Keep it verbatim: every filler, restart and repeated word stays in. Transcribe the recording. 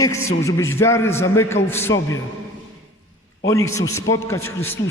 Nie chcą, żebyś wiary zamykał w sobie. Oni chcą spotkać Chrystusa.